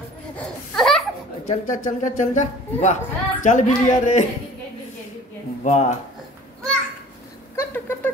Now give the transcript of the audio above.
चल जा चल जा चल जा, वाह चल भी लिया रे, वाह।